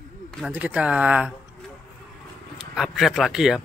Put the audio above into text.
Nanti kita upgrade lagi ya.